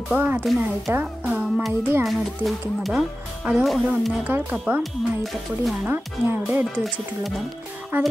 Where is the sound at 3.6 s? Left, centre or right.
Centre.